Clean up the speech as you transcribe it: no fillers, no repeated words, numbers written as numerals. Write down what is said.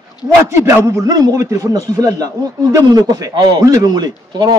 Waati bɛɛ a b'u bolo. Ne mago bɛ téléphone na sufɛla de la, n den minnu bɛ kɔfɛ, olu de bɛ n wele. Cɛkɔrɔba.